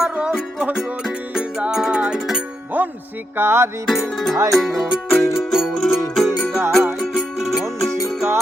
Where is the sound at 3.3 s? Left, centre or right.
Right.